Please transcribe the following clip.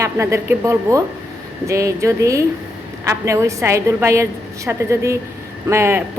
আপনাদেরকে বলবো যে যদি আপনি ওই সাইদুল ভাইয়ের সাথে যদি।